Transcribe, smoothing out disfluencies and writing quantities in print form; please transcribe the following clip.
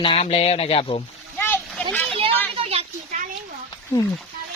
น้ำแล้วนะครับผม ได้นี่เร็วไม่ต้องอยากขี่ซาเล้งหรอ